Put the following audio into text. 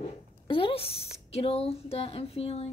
Is that a Skittle that I'm feeling?